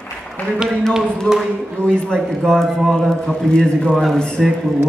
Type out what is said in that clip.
Everybody knows Louis. Louis is like the godfather. A couple of years ago, I was sick with